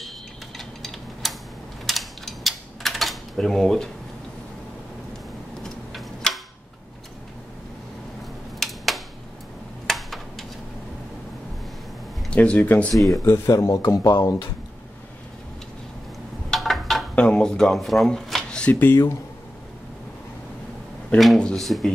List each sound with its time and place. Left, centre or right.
0.6 s a sound: centre
5.6 s tick-tock: centre
8.5 s a sound: centre
12.3 s speech: centre
13.1 s speech: left
13.5 s speech: left
16.4 s a sound: centre
17.1 s speech: centre
21.1 s speech: centre
21.5 s speech: centre